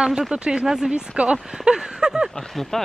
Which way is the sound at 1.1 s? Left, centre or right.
Right.